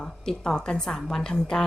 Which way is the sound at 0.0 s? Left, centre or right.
Centre.